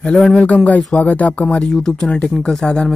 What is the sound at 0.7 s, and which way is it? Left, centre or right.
Speech, left.